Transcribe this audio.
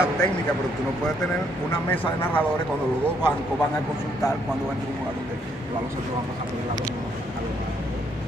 Técnica, pero tú no puedes tener una mesa de narradores cuando los dos bancos van a consultar cuando va a entrar un jugador que el baloncesto va a pasar por el lado a los narradores.